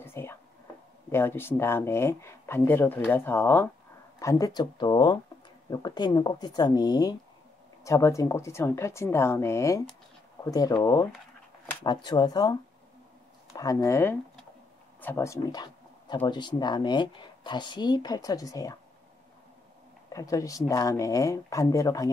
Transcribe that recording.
주세요. 내어주신 다음에 반대로 돌려서 반대쪽도 요 끝에 있는 꼭지점이 접어진 꼭지점을 펼친 다음에 그대로 맞추어서 반을 접어줍니다. 접어주신 다음에 다시 펼쳐주세요. 펼쳐주신 다음에 반대로 방향.